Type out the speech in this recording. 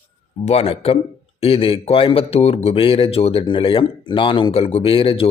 வணக்கம். இது கோயம்புத்தூர் குபேர ஜோதிட நிலையம். நான் உங்கள் குபேர.